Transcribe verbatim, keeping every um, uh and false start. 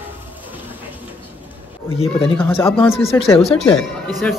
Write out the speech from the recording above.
ये पता नहीं कहाँ से, आप कहाँ से, किस साइड से आए? उस साइड से आए? इस साइड।